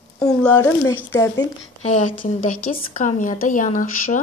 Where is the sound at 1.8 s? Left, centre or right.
Left.